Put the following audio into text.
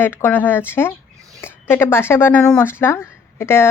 Add করা হয়েছে। তো এটা বাসায় বানানো মশলা, এটা।